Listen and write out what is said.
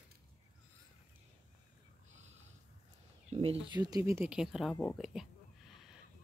मेरी जूती भी देखें ख़राब हो गई है।